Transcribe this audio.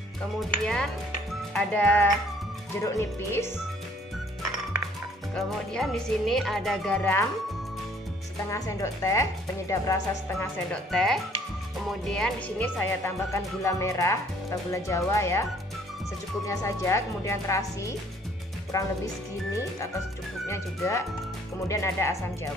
Kemudian ada jeruk nipis. Kemudian di sini ada garam setengah sendok teh, penyedap rasa setengah sendok teh. Kemudian di sini saya tambahkan gula merah atau gula jawa ya, secukupnya saja. Kemudian terasi kurang lebih segini atau secukupnya juga. Kemudian ada asam jawa.